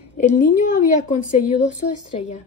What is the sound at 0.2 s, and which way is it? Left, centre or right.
A woman's voice, left.